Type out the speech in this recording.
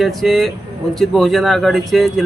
पक्षाचे वंचित बहुजन आघाडीचे.